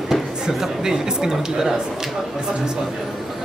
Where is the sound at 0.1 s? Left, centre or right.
Centre.